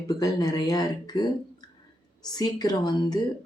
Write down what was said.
வாய்ப்புகள் நிறையா இருக்குது. சீக்கிரம் வந்து.